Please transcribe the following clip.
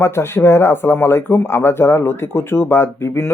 আমার চাষি ভাইয়েরা, আসসালামু আলাইকুম। আমরা যারা লতি কচু বা বিভিন্ন